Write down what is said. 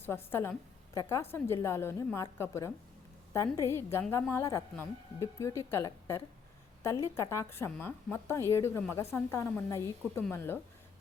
స్వస్థలం ప్రకాశం జిల్లాలోని మార్కాపురం. తండ్రి గంగమాల రత్నం డిప్యూటీ కలెక్టర్, తల్లి కటాక్షమ్మ. మొత్తం ఏడుగురు మగ సంతానమున్న ఈ కుటుంబంలో.